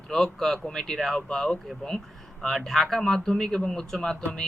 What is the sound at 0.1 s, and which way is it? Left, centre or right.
Speech, centre.